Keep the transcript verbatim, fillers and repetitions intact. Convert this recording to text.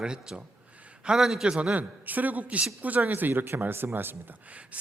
했죠. 하나님께서는 출애굽기 십구 장에서 이렇게 말씀을 하십니다.